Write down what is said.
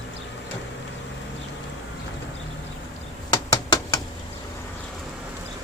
(no speech)